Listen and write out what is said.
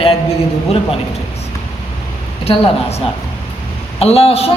এক বিঘে দুপুরে পানি উঠে গেছে। এটা আল্লাহর আযাব। আল্লাহ।